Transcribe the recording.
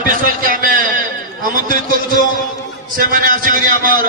ବିଶ୍ୱାଳକେ ଆମେ ଆମନ୍ତ୍ରିତ କରୁଛୁ, ସେମାନେ ଆସିକରି ଆମର।